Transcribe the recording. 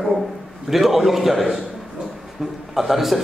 Kdy to oni chtěli. A tady se